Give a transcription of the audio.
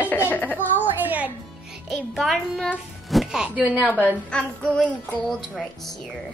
And a ball and a bottom of pet. What you doing now, bud? I'm gluing gold right here.